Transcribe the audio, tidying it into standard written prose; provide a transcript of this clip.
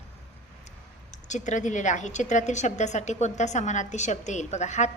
चित्र दिलेलं आहे. चित्रातील शब्दासाठी कोणता समानार्थी शब्द येईल? बघा, हात.